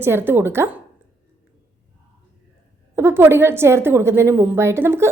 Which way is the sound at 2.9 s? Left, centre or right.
Right.